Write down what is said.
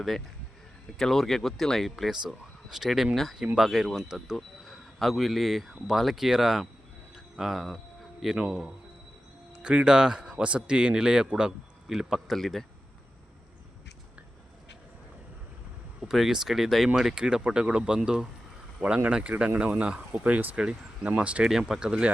ಇದೆ. ಕೆಲವ್ರಿಗೆ ಗೊತ್ತಿಲ್ಲ ಈ ಪ್ಲೇಸು ಸ್ಟೇಡಿಯಂನ ಹಿಂಭಾಗ ಇರುವಂಥದ್ದು. ಹಾಗೂ ಇಲ್ಲಿ ಬಾಲಕಿಯರ ಏನು ಕ್ರೀಡಾ ವಸತಿ ನಿಲಯ ಕೂಡ ಇಲ್ಲಿ ಪಕ್ಕದಲ್ಲಿದೆ. ಉಪಯೋಗಿಸ್ಕೊಳ್ಳಿ ದಯಮಾಡಿ. ಕ್ರೀಡಾಪಟುಗಳು ಬಂದು ಒಳಾಂಗಣ ಕ್ರೀಡಾಂಗಣವನ್ನು ಉಪಯೋಗಿಸ್ಕೊಳ್ಳಿ. ನಮ್ಮ ಸ್ಟೇಡಿಯಂ ಪಕ್ಕದಲ್ಲಿ.